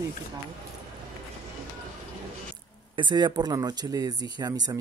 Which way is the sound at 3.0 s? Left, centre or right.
Right.